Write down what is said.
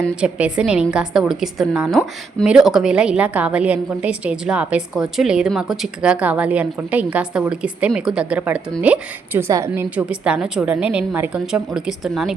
అని చెప్పేసి నేను ఇంకాస్త ఉడికిస్తున్నాను. మీరు ఒకవేళ ఇలా కావాలి అనుకుంటే ఈ స్టేజ్లో ఆపేసుకోవచ్చు. లేదు మాకు చిక్కగా కావాలి అనుకుంటే ఇంకాస్త ఉడికిస్తే మీకు దగ్గర పడుతుంది. నేను చూపిస్తాను చూడండి. నేను మరికొంచెం ఉడికిస్తున్నాను.